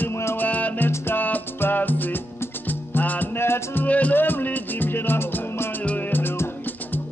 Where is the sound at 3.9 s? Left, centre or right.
Left.